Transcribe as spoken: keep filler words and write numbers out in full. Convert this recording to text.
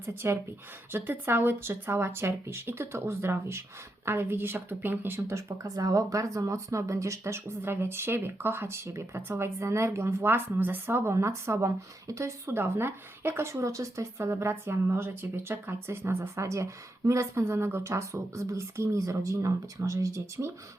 Cierpi, że Ty cały czy cała cierpisz i Ty to uzdrowisz. Ale widzisz, jak tu pięknie się też pokazało, bardzo mocno będziesz też uzdrawiać siebie, kochać siebie, pracować z energią własną, ze sobą, nad sobą i to jest cudowne. Jakaś uroczystość, celebracja może Ciebie czekać, coś na zasadzie mile spędzonego czasu z bliskimi, z rodziną, być może z dziećmi.